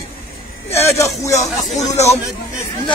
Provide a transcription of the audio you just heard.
لهذا خويا أقول لهم.